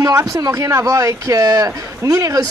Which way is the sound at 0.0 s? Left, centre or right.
Right.